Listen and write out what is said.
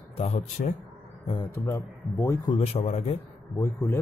তা হচ্ছে তোমরা বই খুলবে সবার আগে, বই খুলে।